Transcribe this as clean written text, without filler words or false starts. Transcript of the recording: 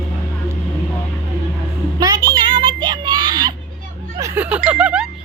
มากินหยังเอามาเจียมแหน่